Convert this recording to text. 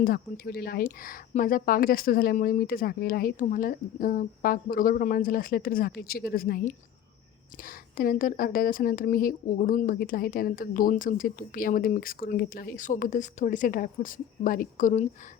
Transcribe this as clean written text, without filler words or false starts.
झाकून ठेवलेला आहे. माझा पाक जास्त झाल्यामुळे मी ते झाकलेलं आहे. तुम्हाला पाक बरोबर प्रमाणात झाला असले तर झाकायची गरज नाही. त्यानंतर अर्ध्या तासानंतर मी हे उघडून बघितलं आहे. त्यानंतर 2 चमचे तूप यामध्ये मिक्स करून घेतलं आहे. सोबतच थोडेसे ड्रायफ्रूट्स बारीक करून.